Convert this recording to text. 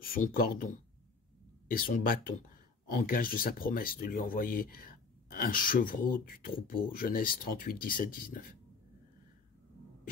Son cordon et son bâton en gage de sa promesse de lui envoyer un chevreau du troupeau. Genèse 38, 17, 19.